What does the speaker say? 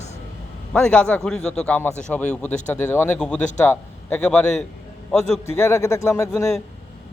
মানে গাঁজাখুরি যত কাম আছে সবাই উপদেষ্টাদের, অনেক উপদেষ্টা একেবারে অযৌক্তিক। এর আগে দেখলাম একজনে।